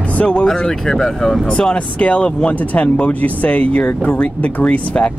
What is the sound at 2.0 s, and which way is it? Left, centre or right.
Speech, left.